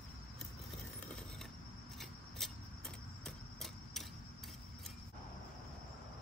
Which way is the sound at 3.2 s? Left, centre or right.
Centre.